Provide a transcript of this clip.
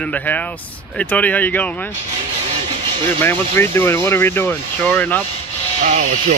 In the house. Hey Tony, how you going, man? Yeah, man, what's we doing? What are we doing? Shoring up? Oh, we're